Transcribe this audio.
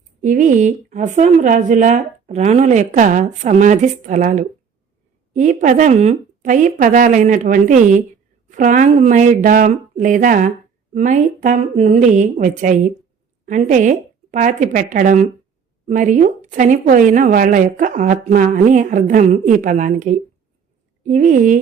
ఇవి అసోం రాజుల రాణుల యొక్క సమాధి స్థలాలు. ఈ పదం పై పదాలైనటువంటి ఫ్రాంగ్ my dam లేదా మై తమ్ నుండి వచ్చాయి. అంటే పాతి పెట్టడం మరియు చనిపోయిన వాళ్ళ యొక్క ఆత్మ అని అర్థం ఈ పదానికి. ఇవి.